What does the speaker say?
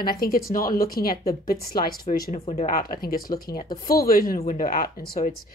And I think it's not looking at the bitsliced version of window out. I think it's looking at the full version of window out. And so it's